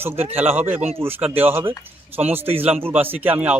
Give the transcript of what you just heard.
দর্শকদের খেলা হবে এবং পুরস্কার দেওয়া হবে। সমস্ত ইসলামপুরবাসীকে আমি।